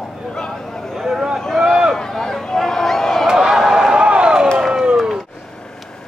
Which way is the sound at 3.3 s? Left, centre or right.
Centre.